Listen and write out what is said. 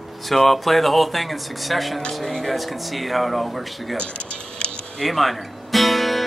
So I'll play the whole thing in succession so you guys can see how it all works together. A minor.